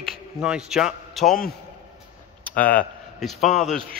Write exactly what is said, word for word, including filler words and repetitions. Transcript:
Nice chap, Tom. Uh, his father's